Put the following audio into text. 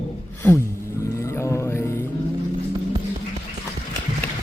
Ui, okay.